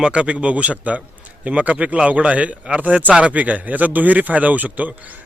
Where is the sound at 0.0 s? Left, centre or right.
Right.